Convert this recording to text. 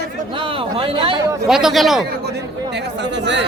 কত গেল?